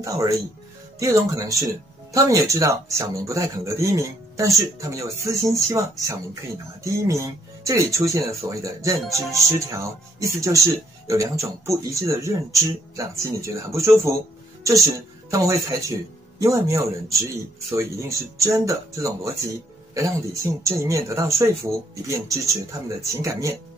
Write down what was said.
到而已。第二种可能是，他们也知道小明不太可能得第一名，但是他们又私心希望小明可以拿第一名。这里出现了所谓的认知失调，意思就是有两种不一致的认知，让心里觉得很不舒服。这时他们会采取因为没有人质疑，所以一定是真的这种逻辑，来让理性这一面得到说服，以便支持他们的情感面。